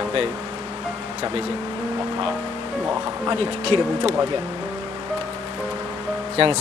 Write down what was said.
2倍加倍件。哇靠！哇，啊你起来无足偌济？像。